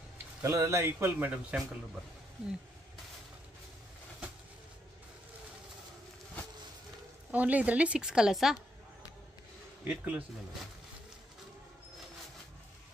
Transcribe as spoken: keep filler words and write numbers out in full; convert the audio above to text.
Colour ಎಲ್ಲ equal madam, same colour ಬರುತ್ತೆ. ಹ್ಞೂ ಓನ್ಲಿ ಇದರಲ್ಲಿ ಸಿಕ್ಸ್ ಕಲರ್ಸಾ? ಏಟ್ ಕಲರ್ಸ್ ಇದೆ ಮೇಡಮ್.